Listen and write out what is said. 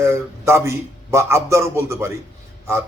দাবি বা আবদারও বলতে পারি।